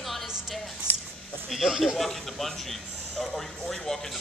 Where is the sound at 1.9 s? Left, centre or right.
Centre.